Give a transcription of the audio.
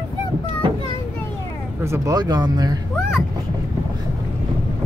There's a bug on there. There's a bug on there. Look!